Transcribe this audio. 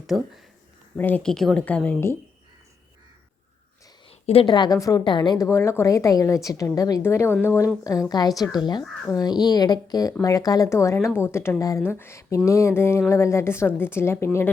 നമ്മുടെ ലക്കിക്ക് കൊടുക്കാൻ വേണ്ടി. ഇത് ഡ്രാഗൺ ഫ്രൂട്ടാണ്. ഇതുപോലുള്ള കുറേ തൈകൾ വെച്ചിട്ടുണ്ട്. ഇതുവരെ ഒന്നുപോലും കായ്ച്ചിട്ടില്ല. ഈ ഇടയ്ക്ക് മഴക്കാലത്ത് ഒരെണ്ണം പൂത്തിട്ടുണ്ടായിരുന്നു. പിന്നെ ഇത് ഞങ്ങൾ വലുതായിട്ട് ശ്രദ്ധിച്ചില്ല. പിന്നീട്.